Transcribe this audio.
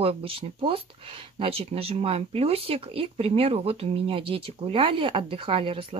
Обычный пост, значит, нажимаем плюсик и, к примеру, вот у меня дети гуляли, отдыхали, расслабились.